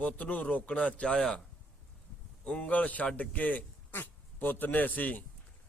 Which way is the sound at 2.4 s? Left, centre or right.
Centre.